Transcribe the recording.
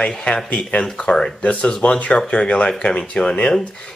Happy end card. This is one chapter of your life coming to an end.